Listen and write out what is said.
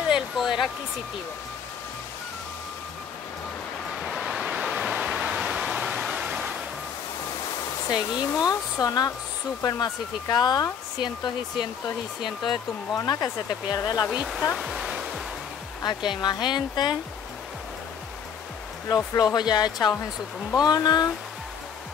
Del poder adquisitivo. Seguimos, zona súper masificada, cientos y cientos y cientos de tumbonas que se te pierde la vista. Aquí hay más gente, los flojos ya echados en su tumbona.